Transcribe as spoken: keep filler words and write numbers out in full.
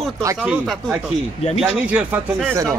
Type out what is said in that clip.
A chi? A chi? Gli amici, Gli amici del Fatto Mistero.